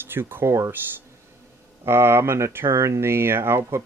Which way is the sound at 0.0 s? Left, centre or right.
Right.